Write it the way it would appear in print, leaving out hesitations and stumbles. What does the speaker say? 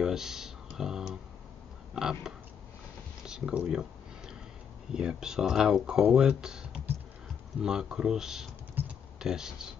IOS app single view. Yep, so I'll call it macros tests.